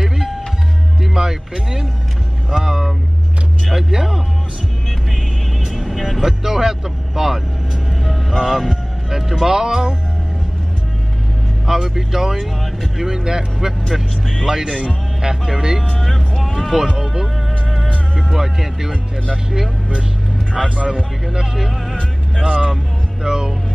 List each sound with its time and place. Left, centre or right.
0.0 s music: centre
2.5 s vehicle: centre
3.9 s music: centre
5.7 s vehicle: centre
6.0 s vehicle: centre
11.6 s music: centre
12.9 s speech: centre
18.3 s speech: centre
20.5 s speech: centre
20.9 s speech: right
23.2 s speech: right